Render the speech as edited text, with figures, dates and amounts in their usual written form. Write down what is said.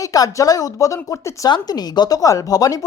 এই কার্যালয় উদ্বোধন করতে চান তিনি। গতকাল ভবানীপুর।